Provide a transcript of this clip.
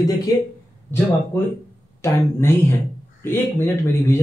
देखिए, जब आपको टाइम नहीं है तो 1 मिनट में रिवीजन।